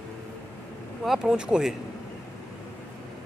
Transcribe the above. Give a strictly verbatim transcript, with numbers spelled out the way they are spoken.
Não há pra onde correr.